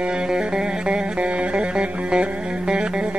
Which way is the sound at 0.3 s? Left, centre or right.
Right.